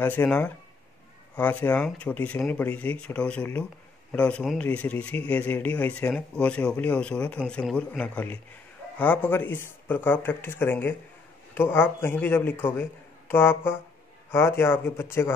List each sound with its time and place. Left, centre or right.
0.0 s speech: centre